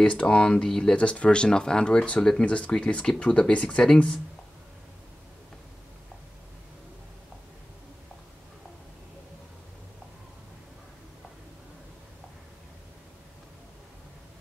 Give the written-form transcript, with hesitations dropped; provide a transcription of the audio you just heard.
Based on the latest version of Android. So let me just quickly skip through the basic settings.